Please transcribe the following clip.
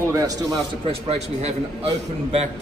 All of our Steelmaster press brakes, we have an open back